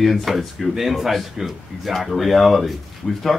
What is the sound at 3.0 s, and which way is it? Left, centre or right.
Speech, centre.